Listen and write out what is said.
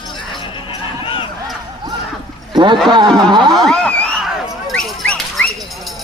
కేక, ఆహా.